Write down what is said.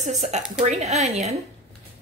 This is a green onion.